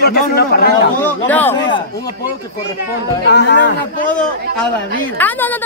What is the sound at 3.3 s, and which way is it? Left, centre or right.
Speech, left.